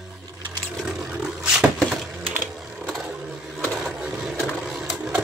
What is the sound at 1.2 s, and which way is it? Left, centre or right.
Roaring cats, centre.